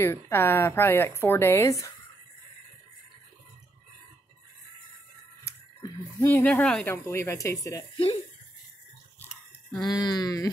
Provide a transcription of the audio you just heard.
Probably like 4 days. You probably don't believe I tasted it.